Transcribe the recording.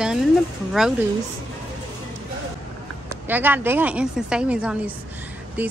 Done in the produce. They got instant savings on these.